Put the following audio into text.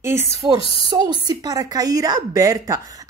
Esforçou-se para cair aberta.